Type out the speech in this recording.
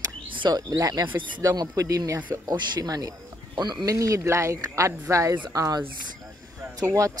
So like me have to sit down up with him, me have to hush him, and me need like advice as to what.